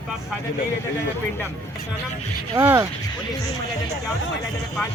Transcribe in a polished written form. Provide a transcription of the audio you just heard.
Father नहीं रहता था पिंडम। हाँ।